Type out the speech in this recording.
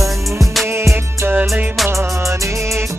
கண்ணே கலைமானே.